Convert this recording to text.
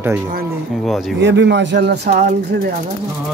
हाँ जी। वाह जी। ये भी माशाल्लाह साल से ज्यादा।